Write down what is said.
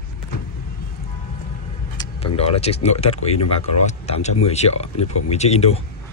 Vâng, đó là chiếc nội thất của Innova Cross 810 triệu, nhập khẩu nguyên chiếc Indo.